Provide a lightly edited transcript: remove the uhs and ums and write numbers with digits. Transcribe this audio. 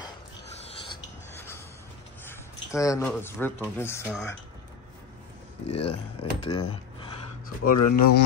I know it's ripped on this side. Yeah, right there. So order a new one.